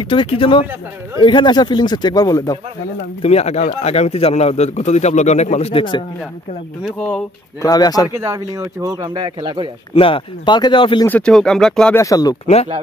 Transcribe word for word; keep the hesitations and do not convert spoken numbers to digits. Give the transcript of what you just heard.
টিকটকে কি জন্য ওইখানে আসার ফিলিংস হচ্ছে একবার বলে দাও। তুমি আগামীতে জানো না, গত দুইটা ব্লগে অনেক মানুষ দেখছে। তুমি কও ক্লাবে আসার পার্কে যাওয়ার ফিলিং হচ্ছে হোক আমরা খেলা করে আসি। না, পার্কে যাওয়ার ফিলিংস হচ্ছে হোক আমরা ক্লাবে আসার লোক না।